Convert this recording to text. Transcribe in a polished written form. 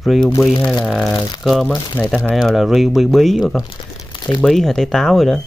Ryobi hay là cơm á, này ta hay gọi là Ryobi bí bà con, trái bí hay trái táo rồi đó.